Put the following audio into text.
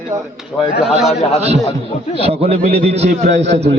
সকলে মিলে দিচ্ছে এই প্রাইজটা তুলে।